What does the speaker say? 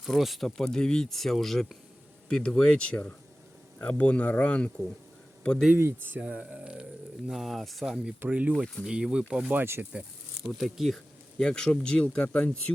Просто подивіться вже під вечір або на ранку. Подивіться на самі прильотні, і ви побачите отаких, якщо бджілка танцює.